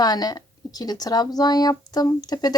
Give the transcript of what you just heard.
Tane ikili trabzan yaptım. Tepede.